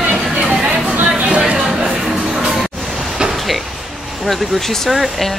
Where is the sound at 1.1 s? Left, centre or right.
Right.